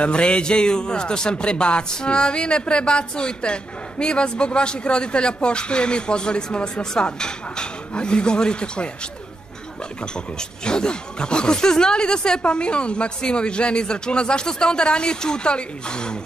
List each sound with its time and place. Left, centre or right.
0.0 s speech: left
10.1 s speech: left